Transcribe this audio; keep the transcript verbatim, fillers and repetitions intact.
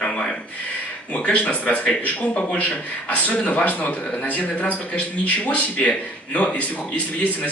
Трамваем. Вот, конечно, надо стараться ходить пешком побольше. Особенно важно, вот, наземный транспорт, конечно, ничего себе, но если, если вы ездите на